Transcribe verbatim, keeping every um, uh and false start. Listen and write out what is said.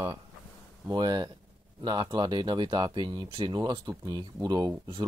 Moje náklady na vytápění při nula stupních budou zhruba.